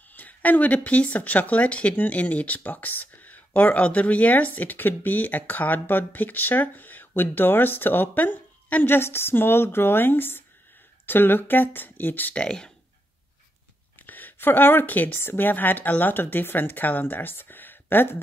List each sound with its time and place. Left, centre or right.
0.1 s speech: left
8.8 s a woman's voice: left
12.4 s speech: centre
13.9 s a sound: left
15.3 s speech: left